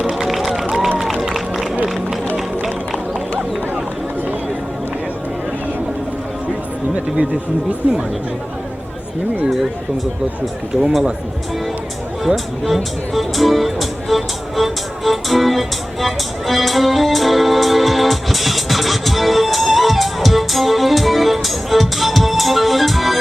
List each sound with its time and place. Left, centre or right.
0.0 s run: centre
7.8 s speech: right
12.6 s music: centre